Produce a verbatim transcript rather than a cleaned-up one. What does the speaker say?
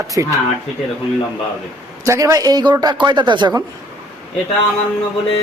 Fit. হ্যাঁ, আট fit এরকমই লম্বা হবে। জাকির ভাই, এই গরুটা কয় দাঁতে আছে এখন? এটা আমার মনে বলে।